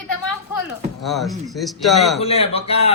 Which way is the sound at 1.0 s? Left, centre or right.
Centre.